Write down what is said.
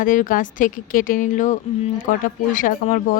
আমাদের গাছ থেকে কেটে নিল কটা পুঁই শাক আমার বর।